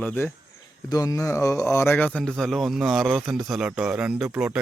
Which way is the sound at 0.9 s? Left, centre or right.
Left.